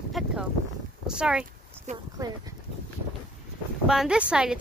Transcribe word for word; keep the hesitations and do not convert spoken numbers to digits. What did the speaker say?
Petco. Well, sorry, it's not clear. But on this side, it's